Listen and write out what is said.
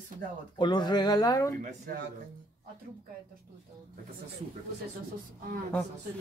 Сюда вот. ¿O los regalaron? Да, А трубка это что это? Вот? Это сосуд, это вот это сосуд.